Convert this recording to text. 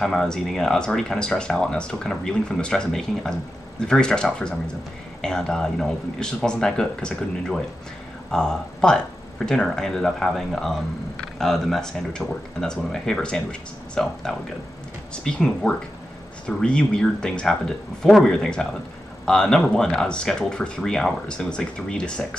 Time I was eating it, I was already kind of stressed out, and I was still kind of reeling from the stress of making it. I was very stressed out for some reason, and you know, it just wasn't that good because I couldn't enjoy it. But for dinner, I ended up having the mess sandwich at work, and that's one of my favorite sandwiches, so that was good. Speaking of work, three weird things happened. Four weird things happened. Number one, I was scheduled for 3 hours. It was like 3 to 6.